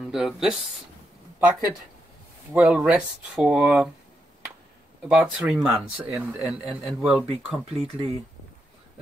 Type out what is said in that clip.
And this bucket will rest for about 3 months and will be completely